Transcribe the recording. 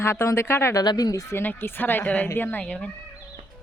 হাতের মধ্যে কাটা টাটা বিন দিচ্ছে নাকি ছাড়াই টাড়াই দিয়ে নাই।